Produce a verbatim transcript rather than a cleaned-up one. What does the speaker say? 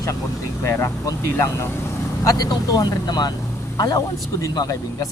Siyang konting pera, konti lang, no. At itong two hundred naman, allowance ko din mga kaibigan kasi.